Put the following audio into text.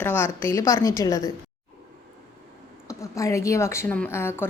പത്രവാർത്തയിൽ പറഞ്ഞിട്ടുള്ളത്. അപ്പോൾ പഴകിയ ഭക്ഷണം.